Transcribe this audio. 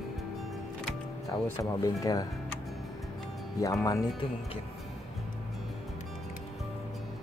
Tahu sama bengkel Yaman itu mungkin.